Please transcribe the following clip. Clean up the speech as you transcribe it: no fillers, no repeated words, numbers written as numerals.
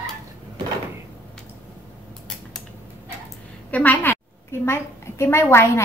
Cái máy này, cái máy quay này.